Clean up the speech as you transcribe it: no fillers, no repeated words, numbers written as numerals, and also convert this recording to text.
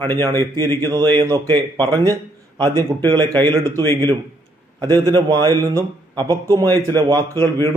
അണിഞ്ഞാണ് എത്തിയിരിക്കുന്നത് എന്നൊക്കെ പറഞ്ഞ് ആദ്യം കുട്ടികളെ കയ്യിലെടുത്തുവെങ്കിലും അദ്ദേഹത്തിന്റെ വായിൽ നിന്നും അപക്വമായ ചില വാക്കുകൾ വീണു.